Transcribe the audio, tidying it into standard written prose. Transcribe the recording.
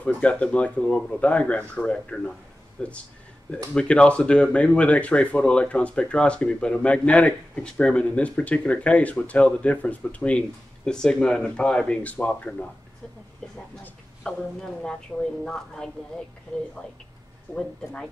We've got the molecular orbital diagram correct or not. We could also do it maybe with X-ray photoelectron spectroscopy, but a magnetic experiment in this particular case would tell the difference between the sigma and the pi being swapped or not. So is that like aluminum naturally not magnetic? Could it like, would the